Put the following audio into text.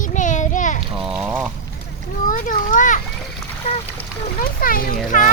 แมวด้วย อ๋อ หนูดูอ่ะหนูไม่ใส่ นี่ไง รองเท้า